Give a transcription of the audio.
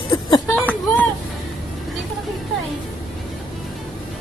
Saan ba? Hindi ko nakita eh.